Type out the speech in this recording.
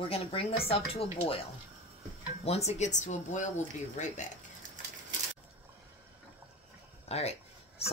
We're going to bring this up to a boil. Once it gets to a boil, we'll be right back. All right, so